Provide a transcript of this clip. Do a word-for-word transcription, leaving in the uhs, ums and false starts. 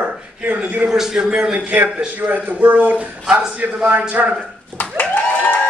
Here on the University of Maryland campus. You are at the World Odyssey of the Mind Tournament.